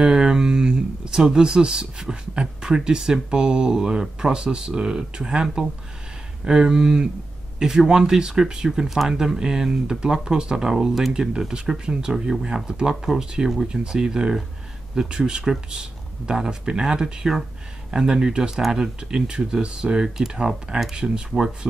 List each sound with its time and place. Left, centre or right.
0.0 s speech: centre
18.9 s speech: right